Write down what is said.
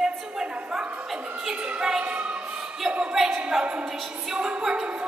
Dancing when I rock 'em and the kids are ragging. Yet we're raging about them dishes. Yo, we're working for.